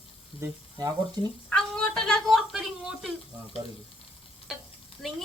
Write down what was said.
ഇത് ഞാൻ കുറച്ചിനി. അങ്ങോട്ടല്ല, കുറക്കൽ ഇങ്ങോട്ട്. ആ, കറി. നിങ്ങ.